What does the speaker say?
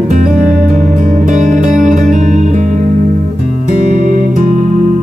(no speech)